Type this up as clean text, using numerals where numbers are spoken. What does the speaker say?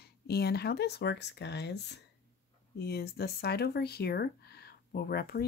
And how this works, guys, is the side over here will represent.